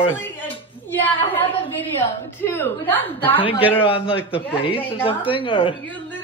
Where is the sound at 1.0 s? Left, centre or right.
Centre.